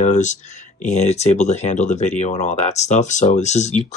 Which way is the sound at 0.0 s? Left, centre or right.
Left.